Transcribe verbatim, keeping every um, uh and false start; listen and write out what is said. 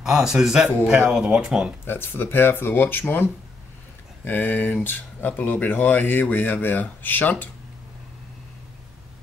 Ah, so does that for power the WatchMon? That's for the power for the WatchMon. And up a little bit higher here we have our shunt.